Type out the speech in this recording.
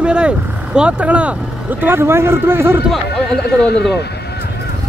मेरे बहुत तगड़ा रुतबा धुआएंगे, रुतबे के साथ रुतबा। अंदर अंदर दबाओ।